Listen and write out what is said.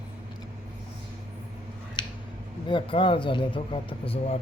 बेकार झाल्या तो का आता कसं वाट.